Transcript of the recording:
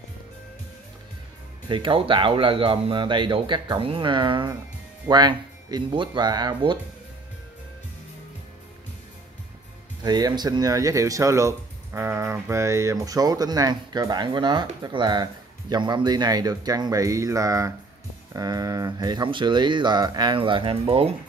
Thì cấu tạo là gồm đầy đủ các cổng quang, input và output. Thì em xin giới thiệu sơ lược về một số tính năng cơ bản của nó, tức là dòng âm ly này được trang bị là hệ thống xử lý là AL24.